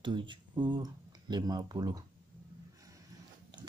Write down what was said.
750.